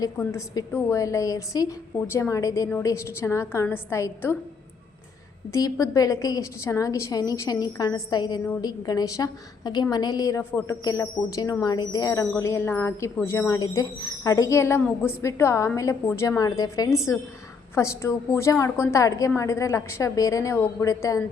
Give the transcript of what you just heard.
ಕುಂದ್ರಿಸ್ಬಿಟ್ಟು ಹೂವು ಎಲ್ಲ ಏರಿಸಿ ಪೂಜೆ ಮಾಡಿದ್ದೆ. ನೋಡಿ, ಎಷ್ಟು ಚೆನ್ನಾಗಿ ಕಾಣಿಸ್ತಾ ಇತ್ತು. ದೀಪದ ಬೆಳಕಿಗೆ ಎಷ್ಟು ಚೆನ್ನಾಗಿ ಶೈನಿಂಗ್ ಶೈನಿಂಗ್ ಕಾಣಿಸ್ತಾ ಇದೆ ನೋಡಿ ಗಣೇಶ. ಹಾಗೆ ಮನೆಯಲ್ಲಿ ಇರೋ ಫೋಟೋಕ್ಕೆಲ್ಲ ಪೂಜೆನೂ ಮಾಡಿದ್ದೆ, ರಂಗೋಲಿ ಎಲ್ಲ ಹಾಕಿ ಪೂಜೆ ಮಾಡಿದ್ದೆ. ಅಡುಗೆ ಎಲ್ಲ ಮುಗಿಸ್ಬಿಟ್ಟು ಆಮೇಲೆ ಪೂಜೆ ಮಾಡಿದೆ ಫ್ರೆಂಡ್ಸ್. ಫಸ್ಟು ಪೂಜೆ ಮಾಡ್ಕೊತ ಅಡುಗೆ ಮಾಡಿದರೆ ಲಕ್ಷ್ಯ ಬೇರೆಯೇ ಹೋಗ್ಬಿಡುತ್ತೆ.